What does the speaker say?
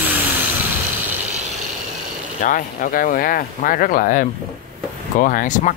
Rồi, ok mọi người ha, máy rất là êm của hãng Smart.